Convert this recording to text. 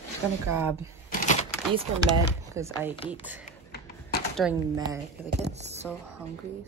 I'm gonna grab these for med because I eat during med because I get so hungry.